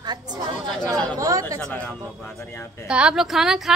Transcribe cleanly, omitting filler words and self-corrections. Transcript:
अच्छा लगा, बहुत अच्छा लगा हम लोग को आकर यहाँ पे। तो आप लोग खाना खा।